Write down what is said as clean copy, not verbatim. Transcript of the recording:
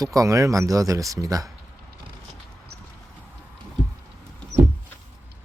뚜껑을 만들어 드렸습니다.